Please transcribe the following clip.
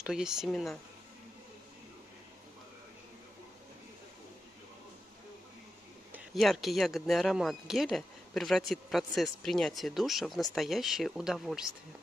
Что есть семена. Яркий ягодный аромат геля превратит процесс принятия душа в настоящее удовольствие.